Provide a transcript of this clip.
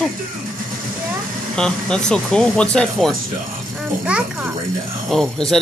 Yeah. Huh? That's so cool. What's that for? Black Hawk. Oh, is that